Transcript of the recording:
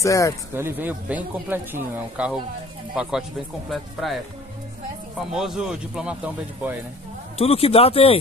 Certo. Então ele veio bem completinho, é um carro, um pacote bem completo pra época. O famoso diplomatão bad boy, né? Tudo que dá tem aí.